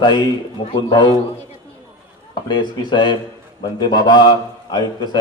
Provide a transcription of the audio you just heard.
ताई, मुकुंद भाऊ, आपले SP साहेब, बनते बाबा, आयुक्त साहेब.